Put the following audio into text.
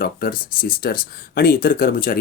Doctors, sisters आणि इतर कर्मचारी.